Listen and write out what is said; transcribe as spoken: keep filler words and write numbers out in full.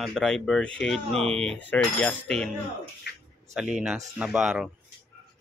Driver shade ni Sir Justin Salinas Navarro.